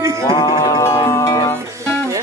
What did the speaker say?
Wow.